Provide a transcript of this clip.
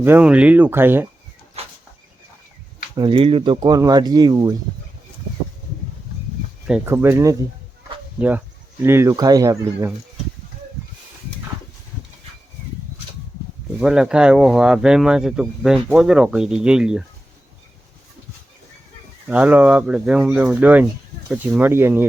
ભેહું લીલું ખાય છે. લીલું તો કોણ વાઢી એવું હોય, કંઈ ખબર નથી. જો લીલું ખાય છે આપણી ભેહું, તો ભલે ખાય. ઓહો, આ ભેંમાંથી તો ભેં પોદરો કરી જોઈ લ્યો. હાલો આપણે ભેહું બેહું દોઈને પછી મળીએ. નહીં.